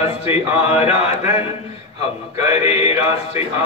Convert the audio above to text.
राष्ट्रीय आराधन, हम करें राष्ट्रीय।